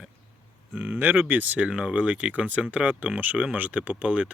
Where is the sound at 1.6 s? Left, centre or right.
Centre.